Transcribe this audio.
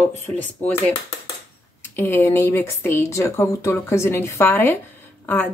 Sulle spose e nei backstage che ho avuto l'occasione di fare a